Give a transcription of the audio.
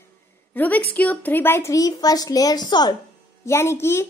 Rubik's cube 3x3 first layer solve, यानी कि।